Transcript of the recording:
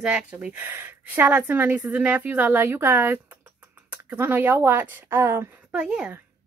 Actually. Shout out to my nieces and nephews. I love you guys because I know y'all watch. But yeah.